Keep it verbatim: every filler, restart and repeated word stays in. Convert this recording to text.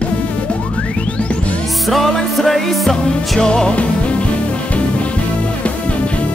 ស្រឡាញ់ស្រីសងចង។